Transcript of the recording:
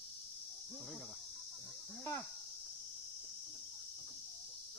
Kwrwi jaga.